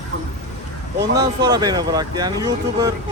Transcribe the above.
Ondan sonra beni bıraktı. Yani YouTuber.